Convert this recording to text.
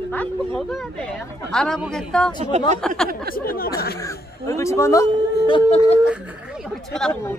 마스크 벗어야 돼. 알아보겠어? 집어넣어? 얼굴 집어넣어? 여기 쳐다보고.